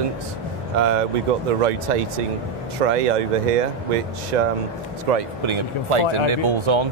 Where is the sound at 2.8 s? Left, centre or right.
Right.